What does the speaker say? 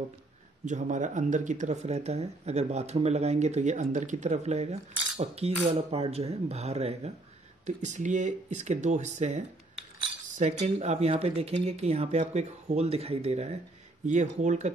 जो हमारा अंदर की तरफ रहता है। अगर बाथरूम में लगाएंगे तो ये अंदर की तरफ रहेगा और कीज़ वाला पार्ट जो है बाहर रहेगा। तो इसलिए इसके दो हिस्से हैं। सेकंड, आप यहाँ पे देखेंगे कि यहाँ पे आपको एक होल दिखाई दे रहा है। ये होल का